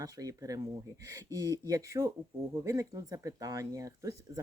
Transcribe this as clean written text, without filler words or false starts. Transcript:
Нашої перемоги. І якщо у кого виникнуть запитання, хтось